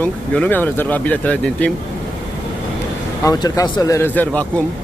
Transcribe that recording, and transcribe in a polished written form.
Eu nu mi-am rezervat biletele din timp. Am încercat să le rezerv acum.